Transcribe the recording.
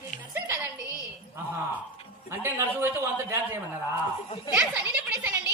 నర్సుని కదండి. ఆహా, అంటే నర్సు అయితే వంత డాన్స్ చేయమన్నారా? డాన్స్ నేను ఎప్పుడు వేసానండి?